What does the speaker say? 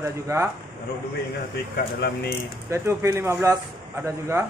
Ada juga. Taruh duit dengan satu ikat dalam ni. Udah itu V15 ada juga.